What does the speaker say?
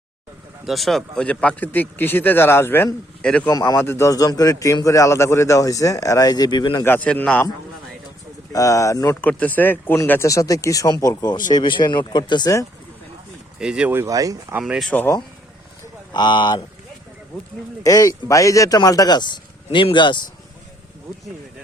দর্শক, ওই যে প্রাকৃতিক কৃষিতে যারা আসবেন, এরকম আমাদের 10 জন করে টিম করে আলাদা করে দেওয়া হয়েছে। এরা এই যে বিভিন্ন গাছের নাম নোট করতেছে, কোন গাছের সাথে কি সম্পর্ক সেই বিষয়ে নোট করতেছে। এই যে ওই ভাই আমরা সহ। আর এই ভাই, এই যে একটা মালটা গাছ, নিম গাছ।